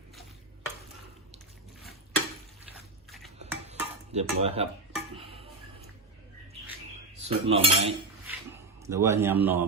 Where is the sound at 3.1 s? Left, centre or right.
Centre.